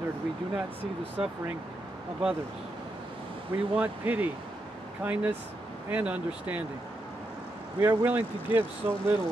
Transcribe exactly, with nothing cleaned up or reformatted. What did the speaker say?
We do not see the suffering of others. We want pity, kindness, and understanding. We are willing to give so little.